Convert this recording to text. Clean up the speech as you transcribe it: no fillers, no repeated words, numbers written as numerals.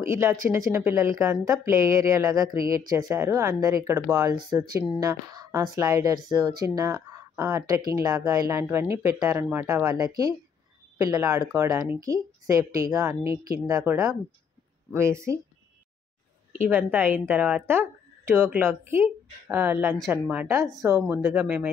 ఇలా చిన్న చిన్న పిల్లలకి అంతా ప్లే ఏరియా లాగా క్రియేట్ చేశారు. అందరు ఇక్కడ బాల్స్, చిన్న స్లైడర్స్, చిన్న ట్రెక్కింగ్ లాగా ఇలాంటివన్నీ పెట్టారనమాట వాళ్ళకి పిల్లలు ఆడుకోవడానికి సేఫ్టీగా అన్ని కింద కూడా వేసి. ఇవంతా అయిన తర్వాత 2 o'clockకి లంచ్ అనమాట. సో ముందుగా మేమైతే.